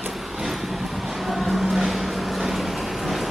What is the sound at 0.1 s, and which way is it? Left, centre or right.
Vehicle, centre.